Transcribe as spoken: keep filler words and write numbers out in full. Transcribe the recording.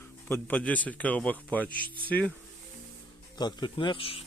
По, по десять коробок в пачці. Так, тут нерш.